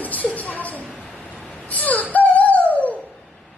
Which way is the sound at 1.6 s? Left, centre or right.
Left.